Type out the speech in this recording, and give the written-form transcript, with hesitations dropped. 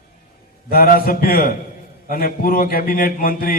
ધારાસભ્ય અને પૂર્વ કેબિનેટ મંત્રી.